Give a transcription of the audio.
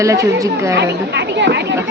ಎಲ್ಲ ಚೂರು ಜಿಗ್ಗ ಇರೋದು.